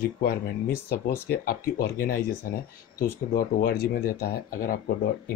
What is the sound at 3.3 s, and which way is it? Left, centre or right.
Speech, left.